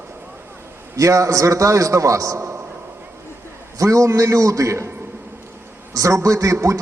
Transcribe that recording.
Я звертаюсь до вас. Ви умні люди. Зробити, будь